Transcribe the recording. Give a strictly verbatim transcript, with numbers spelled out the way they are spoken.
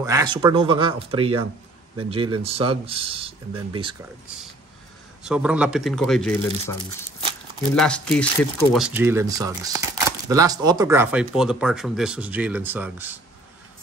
Ah, Supernova nga of Trae Young. Then Jalen Suggs, and then base cards. Sobrang lapitin ko kay Jalen Suggs. Yung last case hit ko was Jalen Suggs. The last autograph I pulled apart from this was Jalen Suggs.